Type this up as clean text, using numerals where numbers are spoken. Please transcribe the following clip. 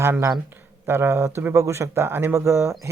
लहान लहान. तर तुम्ही बघू शकता. आणि मग हे.